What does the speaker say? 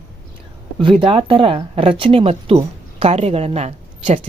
ವಿಧಾತರ ರಚನೆ ಮತ್ತು ಕಾರ್ಯಗಳನ್ನು ಚರ್ಚಿಸೋಣ.